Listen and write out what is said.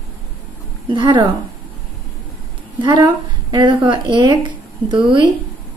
ଧାର ଧାର। ଏଟା ଦେଖ, 1, 2।